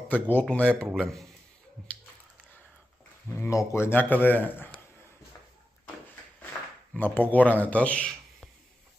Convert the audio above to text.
Теглото не е проблем. Но ако е някъде на по-горен етаж,